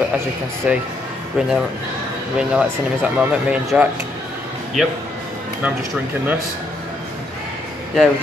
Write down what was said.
As you can see, we're in the cinemas at the moment, me and Jack. Yep. And I'm just drinking this. Yeah, we've